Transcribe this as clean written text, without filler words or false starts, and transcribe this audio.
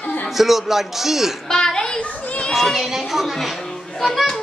สรุปหล่อนขี้ บ่ได้ขี้ ในห้องนั่นแหละ ก็นั่ง